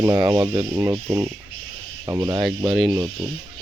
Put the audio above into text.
না, আমাদের নতুন, আমরা একবারেই নতুন।